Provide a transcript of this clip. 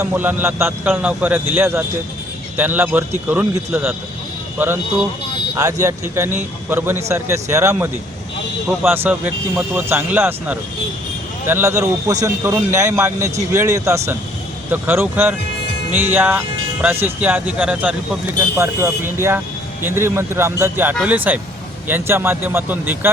मुलांना तात्काळ नोकऱ्या दिल्या जाते, त्यांना भरती करून घेतलं जातं. परंतु आज या ठिकाणी परभणीसारख्या शहरामध्ये खूप असं व्यक्तिमत्व चांगलं असणारं, त्यांना जर उपोषण करून न्याय मागण्याची वेळ येत असेल तर खरोखर मी या प्रशासकीय अधिकाऱ्याचा Republican party of India, केंद्रीय मंत्री रामदासजी आठवले साहेब यांच्या माध्यमातून धिक्कार.